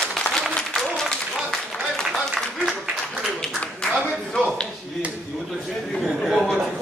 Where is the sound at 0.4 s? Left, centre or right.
Centre.